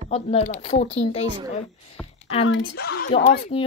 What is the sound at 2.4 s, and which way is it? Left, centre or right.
Speech, left.